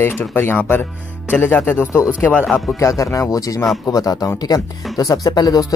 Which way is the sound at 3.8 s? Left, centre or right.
Left.